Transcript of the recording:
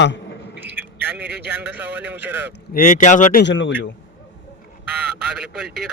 क्या मेरी जान का सवाल है मुशर्रफ. ये क्या टेंशन नको लिहू. हाँ, अगले पलटी.